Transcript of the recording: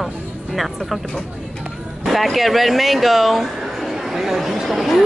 Not so comfortable. Back at Red Mango.